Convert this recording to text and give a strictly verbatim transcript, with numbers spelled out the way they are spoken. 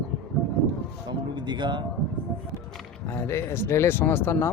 তমলুক দীঘা। আর রেলের সংস্থার নাম?